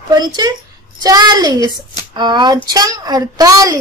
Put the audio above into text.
पंचे 40, 8 छंग 48।